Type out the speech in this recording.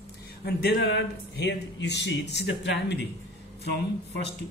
And there are here you see this is the primary from first to